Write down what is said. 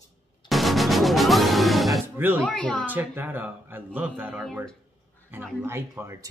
That's really cool. Check that out. I love that artwork. And a light bar too.